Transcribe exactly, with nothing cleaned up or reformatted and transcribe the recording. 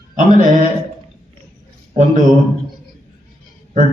ಆಮೇಲೆ ಒಂದು.